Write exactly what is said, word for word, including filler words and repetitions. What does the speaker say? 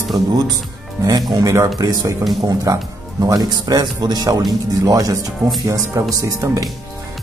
Produtos, né, com o melhor preço aí que eu encontrar no AliExpress. Vou deixar o link de lojas de confiança para vocês também.